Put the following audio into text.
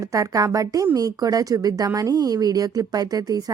కాబట్టి మీకు కూడా చూపిద్దామని ఈ వీడియో క్లిప్ అయితే తీసాను.